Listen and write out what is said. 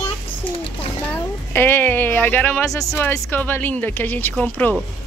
Aqui, tá bom? É, agora mostra a sua escova linda que a gente comprou.